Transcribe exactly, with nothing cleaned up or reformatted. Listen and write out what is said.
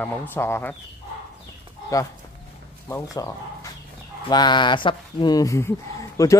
Móng sò hết. Rồi, móng sò. Và sắp cô chú.